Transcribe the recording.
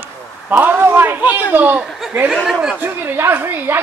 바로가 이도 베드로를 죽이러 야수의.